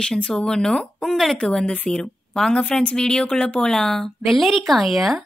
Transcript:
ஒவ்வொன்றும் உங்களுக்கு வந்து சேரும். வாங்க ஃப்ரெண்ட்ஸ், வீடியோக்குள்ளே போகலாம். வெள்ளரிக்காயை